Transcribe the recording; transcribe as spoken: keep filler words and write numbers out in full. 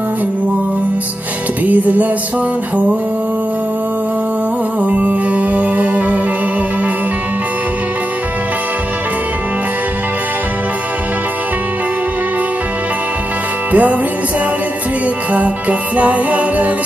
Wants to be the last one home. Bell rings out at three o'clock. I fly out of the